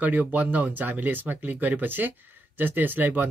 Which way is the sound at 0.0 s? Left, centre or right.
Right.